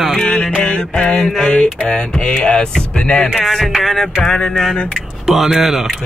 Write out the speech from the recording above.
B-A-N-A-N-A-S. Bananas. Banana, banana, banana. Banana.